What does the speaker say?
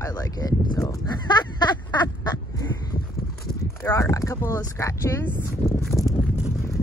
I like it, so. There are a couple of scratches.